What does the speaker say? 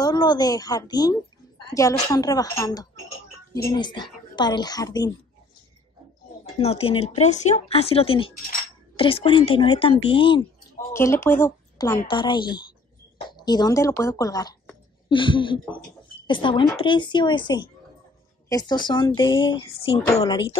Todo lo de jardín ya lo están rebajando. Miren esta, para el jardín. No tiene el precio. Ah, sí lo tiene. $3.49 también. ¿Qué le puedo plantar ahí? ¿Y dónde lo puedo colgar? Está buen precio ese. Estos son de 5 dolaritos.